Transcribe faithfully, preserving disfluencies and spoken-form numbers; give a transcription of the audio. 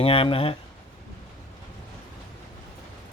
งามนะฮะ